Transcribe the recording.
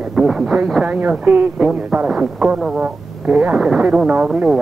16 años, sí, de un parapsicólogo que hace hacer una oblea.